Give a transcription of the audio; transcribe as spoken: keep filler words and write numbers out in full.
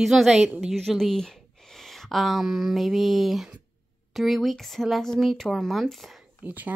These ones I usually, um, maybe three weeks it lasts me to a month each.